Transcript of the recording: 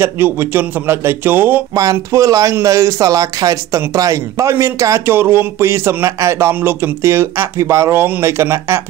ចិត្តយុវជនសម្ដេចតេជោបានធ្វើឡើងនៅសាលាខេត្តស្ទឹងត្រែង ដោយមានការចូលរួមពីសំណាក់ឯកឧត្តមលោកជំទាវអភិបាលរងនៃគណៈអភិ